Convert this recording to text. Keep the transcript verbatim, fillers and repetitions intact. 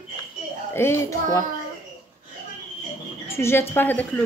Et trois. Tu jettes pas هذاك.